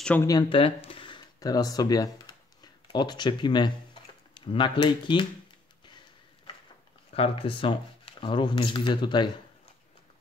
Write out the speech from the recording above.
Ściągnięte. Teraz sobie odczepimy naklejki. Karty są również, widzę tutaj.